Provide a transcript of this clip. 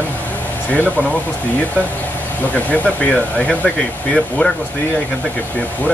Sí, le ponemos costillita, lo que el cliente pida. Hay gente que pide pura costilla, hay gente que pide pura.